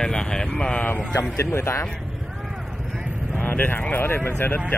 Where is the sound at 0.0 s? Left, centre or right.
Centre.